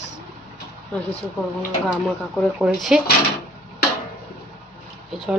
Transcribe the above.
আর কিছু করবো না, গা মাখা করে করেছি। চল।